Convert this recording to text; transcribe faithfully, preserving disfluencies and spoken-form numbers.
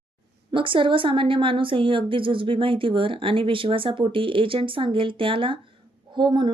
मग सर्वसामान्य माणूसही अगदी जुजबी माहितीवर आणि विश्वासापोटी एजंट सांगेल त्याला हो म्हणून.